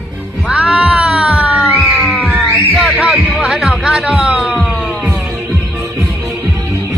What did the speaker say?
哇，这套衣服很好看哦。